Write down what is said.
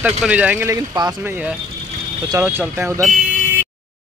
तक तो नहीं जाएंगे लेकिन पास में ही है, तो चलो चलते हैं उधर।